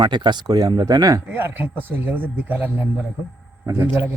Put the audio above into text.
মাঠে কাজ করি আমরা, তাই না? এই আর খানিক পর চলে যাবো যে বিকাল আর নামবো না খুব। আচ্ছা। দুই বেলা।